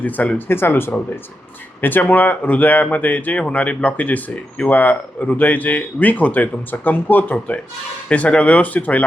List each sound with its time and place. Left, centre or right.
0.0 s speech: left
0.4 s speech: left
7.3 s speech: left